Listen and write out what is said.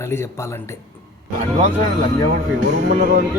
చెప్పాలంటే. అడ్వాన్స్ లంజావాడికి ఎవరు రమ్మన్నారు వానికి?